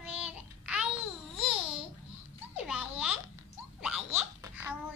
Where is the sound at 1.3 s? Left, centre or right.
Centre.